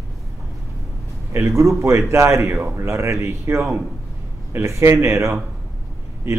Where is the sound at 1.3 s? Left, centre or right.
Right.